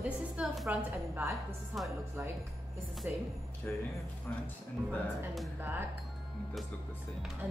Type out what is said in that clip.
This is the front and back. This is how it looks like. It's the same. Okay, front and back. Front and back. It does look the same. Right?